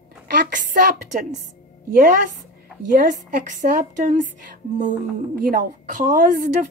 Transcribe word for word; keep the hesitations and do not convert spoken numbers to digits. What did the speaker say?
Acceptance. Yes, yes, acceptance, you know, caused.